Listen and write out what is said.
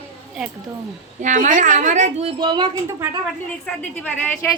একদম। আমার দুই বৌমা কিন্তু ফাটাফাটি লেকচার দিতে পারে। সেই।